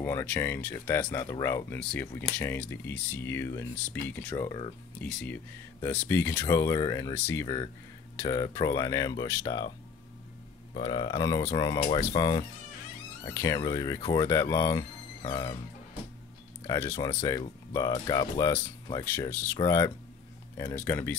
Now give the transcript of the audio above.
Want to change, if that's not the route, then see if we can change the ECU and speed control, or ECU, the speed controller and receiver to Proline Ambush style. But I don't know what's wrong with my wife's phone. I can't really record that long. I just want to say God bless, like, share, subscribe, and there's going to be